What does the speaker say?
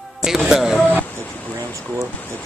Though. That's the ground score.